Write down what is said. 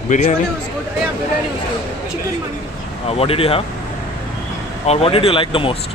Biryani? Chole was good. Yeah, biryani was good. Chicken mandi. What did you have? Or what did you like the most?